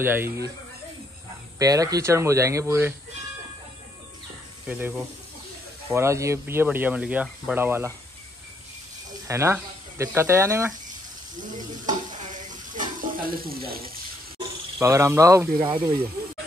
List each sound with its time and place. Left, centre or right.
0.0 s speech: centre
1.6 s speech: centre
4.6 s speech: centre
9.3 s speech: centre
11.5 s stir: right
14.8 s speech: centre